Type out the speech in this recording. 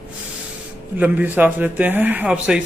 लंबी सांस लेते हैं, अब सही।